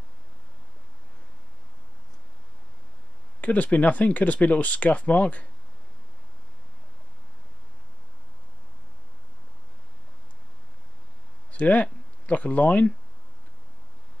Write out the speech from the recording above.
Could just be nothing, could just be a little scuff mark. See that? Like a line.